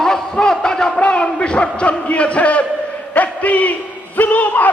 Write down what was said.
সহস্র তাজা প্রাণ বিসর্জন গিয়েছে। একটি জুলুম।